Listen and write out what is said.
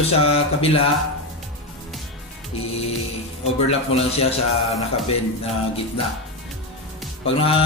Sa kabila, i-overlap mo lang siya sa nakabend na gitna. Pag